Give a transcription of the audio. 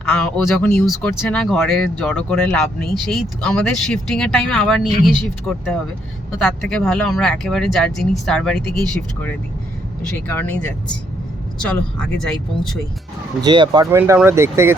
ও যখন ইউজ করছে না, ঘরে জড়ো করে লাভ নেই, সেই আমাদের শিফটিংয়ের টাইমে আবার নিয়ে গিয়ে শিফট করতে হবে। তো তার থেকে ভালো আমরা একেবারে যার জিনিস তার বাড়িতে গিয়ে শিফট করে দিই। তো সেই কারণেই যাচ্ছি। চলো আগে যাই, পৌঁছোই। যে অ্যাপার্টমেন্টটা আমরা দেখতে গেছি।